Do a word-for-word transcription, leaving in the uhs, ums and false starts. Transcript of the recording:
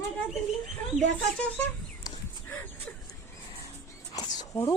দেখা চষা। সরো।